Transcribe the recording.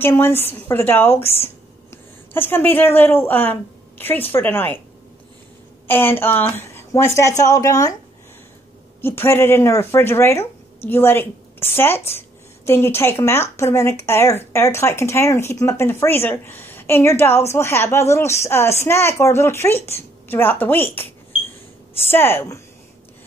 Ones for the dogs. That's going to be their little treats for tonight. And once that's all done, you put it in the refrigerator. You let it set. Then you take them out, put them in an airtight container, and keep them up in the freezer. And your dogs will have a little snack or a little treat throughout the week. So,